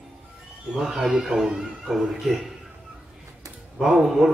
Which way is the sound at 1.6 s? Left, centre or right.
Centre.